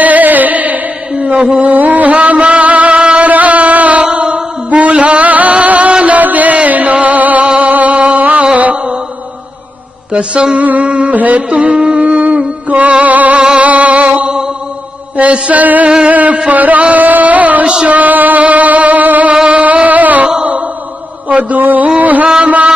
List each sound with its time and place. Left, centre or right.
0.0 s carnatic music: right
1.1 s a sound: right
1.7 s music: right
7.4 s music: right
10.1 s mantra: right
10.6 s music: right
11.4 s music: right
15.5 s music: right
19.3 s mantra: right
19.6 s music: right
21.3 s music: right